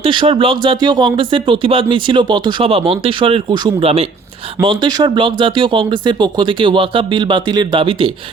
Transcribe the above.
Manteswar block জাতীয় কংগ্রেসের প্রতিবাদ মিছিল ও পথসভা মন্তেশ্বরের কুসুম গ্রামে। মন্তেশ্বর ব্লক জাতীয় কংগ্রেসের পক্ষ থেকে ওয়াকফ বিল বাতিলের দাবিতে।